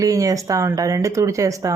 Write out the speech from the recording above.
Clean చేస్తూ ఉంటానండి, తుడిచేస్తూ.